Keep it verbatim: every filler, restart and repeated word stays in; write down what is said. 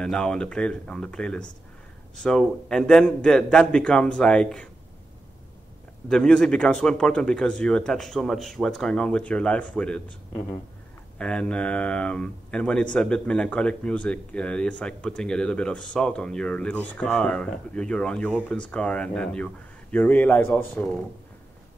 Now on the play on the playlist. So, and then the, that becomes like, the music becomes so important because you attach so much what's going on with your life with it. Mm-hmm. And, um, and when it's a bit melancholic music, uh, it's like putting a little bit of salt on your little scar. You're on your open scar, and then Yeah. you, you realize also.